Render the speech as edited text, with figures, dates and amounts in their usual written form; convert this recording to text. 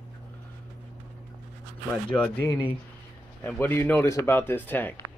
My Jardini. And what do you notice about this tank?